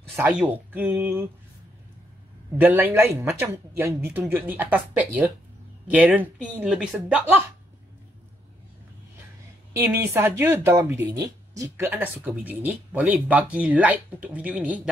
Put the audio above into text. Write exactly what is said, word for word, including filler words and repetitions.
Sayur ke, dan lain-lain macam yang ditunjuk di atas pad ya. Garanti lebih sedap lah. Ini sahaja dalam video ini. Jika anda suka video ini, boleh bagi like untuk video ini.